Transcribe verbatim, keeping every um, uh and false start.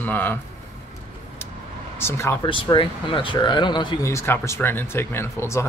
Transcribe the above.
Uh, some copper spray. I'm not sure. I don't know if you can use copper spray on intake manifolds. I'll